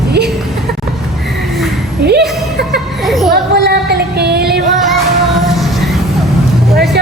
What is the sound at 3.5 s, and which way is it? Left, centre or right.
Music, right.